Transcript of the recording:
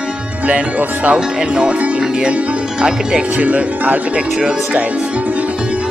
Blend of South and North Indian architectural styles.